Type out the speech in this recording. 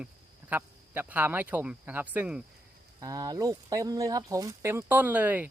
นะครับ จะพามาให้ชมนะครับ ซึ่ง ลูกเต็มเลยครับผมเต็มต้นเลย